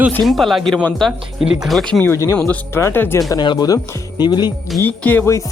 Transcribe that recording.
ಇದು ಸಿಂಪಲ್ ಆಗಿರುವಂಥ ಇಲ್ಲಿ ಗೃಹಲಕ್ಷ್ಮಿ ಯೋಜನೆ ಒಂದು ಸ್ಟ್ರಾಟಜಿ ಅಂತಲೇ ಹೇಳ್ಬೋದು. ನೀವಿಲ್ಲಿ eKYC.